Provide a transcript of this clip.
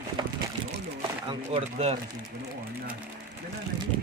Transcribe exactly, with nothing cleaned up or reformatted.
Ang order.